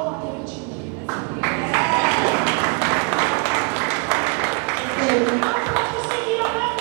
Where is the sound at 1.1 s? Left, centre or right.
Right.